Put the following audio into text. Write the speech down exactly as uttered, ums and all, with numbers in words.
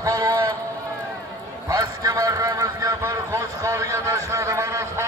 Polvon pastki marramizga bir qo'chqorga tashladi. Manas.